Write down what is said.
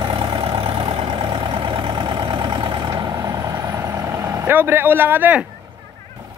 Yo, bre, ulang ade.